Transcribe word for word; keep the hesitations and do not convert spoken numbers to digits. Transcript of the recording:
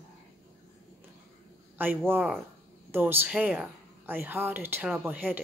I wore those hair, I had a terrible headache.